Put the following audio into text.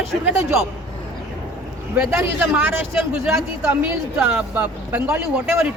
Should get a job. Whether he is a Maharashtrian, Gujarati, Tamil, Bengali, whatever it.